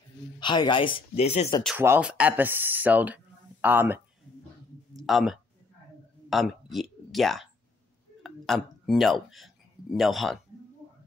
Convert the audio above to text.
Hi guys, this is the 12th episode. Yeah. No, huh?